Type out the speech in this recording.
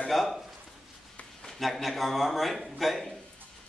Up. Neck, neck, arm, arm, right? Okay.